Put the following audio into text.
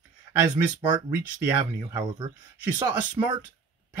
As Miss Bart reached the Avenue, however, she saw a smart